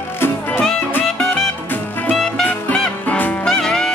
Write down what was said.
(no speech)